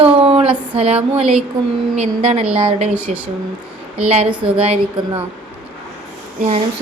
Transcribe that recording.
അസ്സലാമു അലൈക്കും. എന്താണ് എല്ലാവരുടെയും വിശേഷം? എല്ലാവരും സുഖമായിരിക്കുന്നോ? ഞാനും.